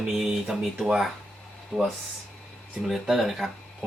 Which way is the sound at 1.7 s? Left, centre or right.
Right.